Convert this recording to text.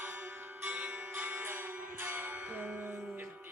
ยังไง